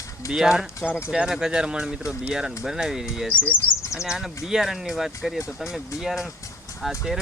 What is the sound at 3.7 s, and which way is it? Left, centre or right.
Speech, left.